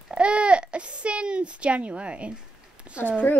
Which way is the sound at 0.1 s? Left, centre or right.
Right.